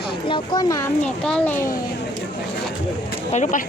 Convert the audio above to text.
แล้วก็น้ำเนี่ยก็แรง ไปลูกไป